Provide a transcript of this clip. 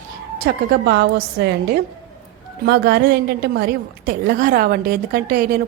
చక్కగా బాగా వస్తాయండి. మా గారెలు ఏంటంటే మరీ తెల్లగా రావండి, ఎందుకంటే నేను